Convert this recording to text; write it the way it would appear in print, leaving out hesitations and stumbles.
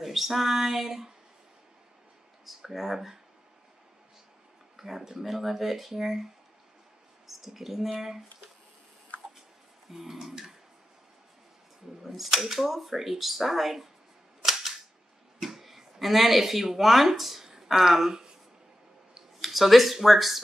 Other side, just grab the middle of it here, stick it in there, and do one staple for each side. And then if you want, so this works.